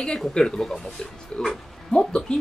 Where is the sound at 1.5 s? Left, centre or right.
Centre.